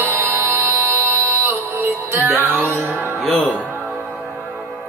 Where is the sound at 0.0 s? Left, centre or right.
Right.